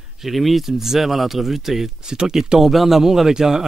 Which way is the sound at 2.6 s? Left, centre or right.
Centre.